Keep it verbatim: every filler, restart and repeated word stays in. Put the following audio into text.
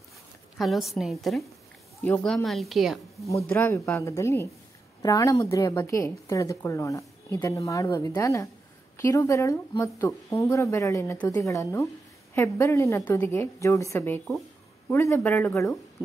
Hello ಸ್ನೇಹಿತರೆ, ಯೋಗ ಮಾಲಿಕೆಯ ಮುದ್ರಾ ವಿಭಾಗದಲ್ಲಿ ಪ್ರಾಣಮುದ್ರೆಯ ಬಗ್ಗೆ ತಿಳಿದುಕೊಳ್ಳೋಣ. ಇದನ್ನು ಮಾಡುವ ವಿಧಾನ: ಕಿರುಬೆರಳು ಮತ್ತು ಉಂಗುರ ಬೆರಳಿನ ತುದಿಗಳನ್ನು ಹೆಬ್ಬೆರಳಿನ ತುದಿಗೆ ಜೋಡಿಸಬೇಕು. ಉಳಿದ ಬೆರಳುಗಳು.